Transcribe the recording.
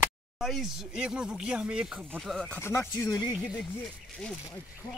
Guys एक minute रुकिए, हमें एक खतरनाक चीज मिली है, ये देखिए। ओ my God.